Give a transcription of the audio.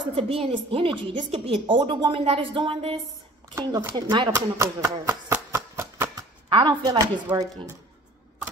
To be in this energy. This could be an older woman that is doing this. King of Knight of Pentacles reverse. I don't feel like it's working.